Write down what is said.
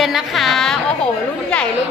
นะคะ โอ้โห รุ่นใหญ่รุ่น